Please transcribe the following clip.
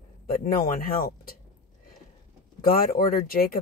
But no one helped. God ordered Jacob